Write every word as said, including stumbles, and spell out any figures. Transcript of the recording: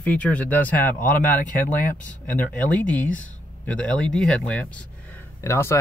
Features, it does have automatic headlamps, and they're L E Ds. They're the L E D headlamps. It also